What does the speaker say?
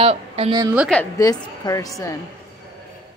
And then look at this person.